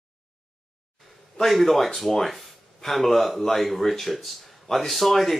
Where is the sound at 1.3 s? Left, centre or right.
Centre.